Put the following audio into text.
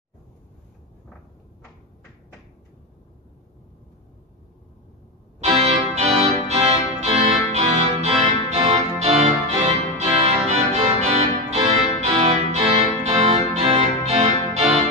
(no speech)